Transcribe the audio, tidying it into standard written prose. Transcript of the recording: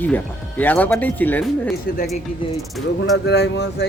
কি ব্যাপার, পেয়াদা পাটেই ছিলেন, এসে দেখে কি যে রঘুনাথ রায় মহাশয়।